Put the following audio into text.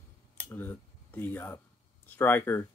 The striker.